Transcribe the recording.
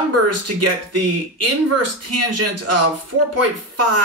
Numbers to get the inverse tangent of 4.5.